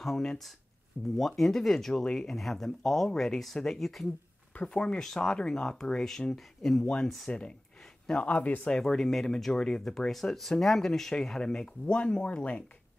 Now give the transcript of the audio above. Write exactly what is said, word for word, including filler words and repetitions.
Components individually and have them all ready so that you can perform your soldering operation in one sitting. Now obviously I've already made a majority of the bracelet, so now I'm gonna show you how to make one more link.